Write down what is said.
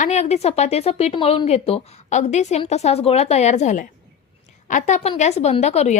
आणि अगदी चपातीचं पीठ मळून घेतो, अगदी सेम तसाच गोळा तयार झालाय. आता आपण गॅस बंद करूया.